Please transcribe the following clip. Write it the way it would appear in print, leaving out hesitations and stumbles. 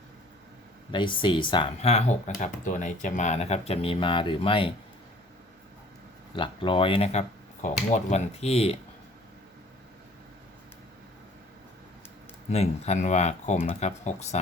ได้ 4 3 5 6 นะครับ ตัวไหนจะมานะครับ จะมีมาหรือไม่ หลักร้อยนะครับ ของงวดวันที่ 1 ธันวาคมนะครับ